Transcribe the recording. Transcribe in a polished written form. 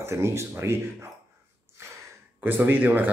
Tennista, Maria, no. Questo video è una